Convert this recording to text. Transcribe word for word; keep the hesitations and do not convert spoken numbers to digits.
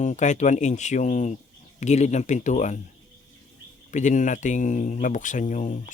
Kahit one inch yung gilid ng pintuan, pwede na nating mabuksan yung